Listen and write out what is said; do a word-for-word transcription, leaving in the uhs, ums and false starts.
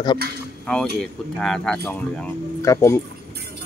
ครับ เฮาเอกพุทธาท่าทองเหลือง ครับผม